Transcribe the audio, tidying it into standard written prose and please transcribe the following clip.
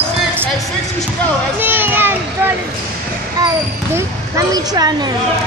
At 6 you should go. At 6. Let me try now.